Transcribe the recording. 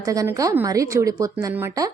కనుక మరీ చివిడిపోతుంది అనమాట.